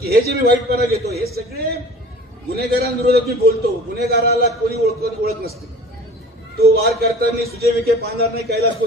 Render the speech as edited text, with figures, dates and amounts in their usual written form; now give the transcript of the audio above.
हे जे मी वाईटपणा घेतो, हे सगळे गुन्हेगारांविरोधात मी बोलतो. गुन्हेगाराला कोणी ओळख नसते. तो वार करताना सुजय विखे पाहणार नाही, कैलास.